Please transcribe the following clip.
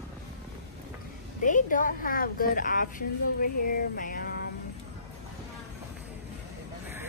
They don't have good options over here, ma'am.